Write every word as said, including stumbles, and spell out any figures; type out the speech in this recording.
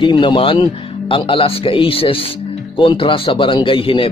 Game naman ang Alaska Aces kontra sa Barangay Ginebra.